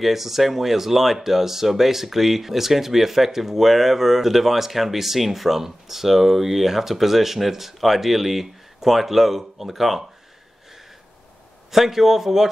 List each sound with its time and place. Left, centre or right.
0.0 s speech: centre
11.7 s speech: centre